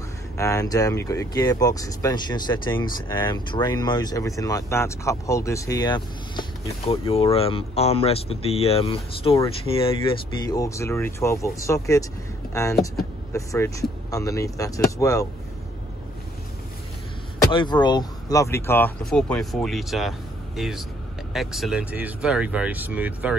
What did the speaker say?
And you've got your gearbox, suspension settings, terrain modes, everything like that. Cup holders here. You've got your armrest with the storage here, USB auxiliary 12-volt socket, and the fridge underneath that as well. Overall, lovely car. The 4.4 litre is excellent. It is very, very smooth, very